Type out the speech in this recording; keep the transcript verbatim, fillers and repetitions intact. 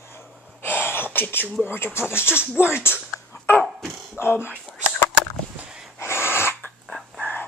I'll get you, Mario Brothers. Just wait! Oh, oh my face.